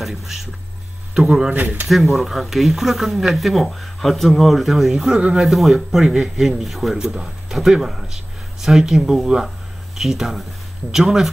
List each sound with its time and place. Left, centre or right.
0.0 s speech: centre
5.1 s speech: centre
5.4 s speech: centre
7.0 s speech: centre